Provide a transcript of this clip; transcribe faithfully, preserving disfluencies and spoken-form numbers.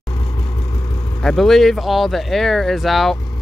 I believe all the air is out.